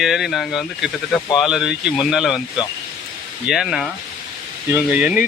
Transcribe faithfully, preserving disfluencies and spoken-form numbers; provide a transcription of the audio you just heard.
ஏறி நாங்கள் வந்து கிட்டத்தட்ட பாலருவிக்கு முன்னால் வந்துட்டோம். ஏன்னா இவங்க என்னைக்கு.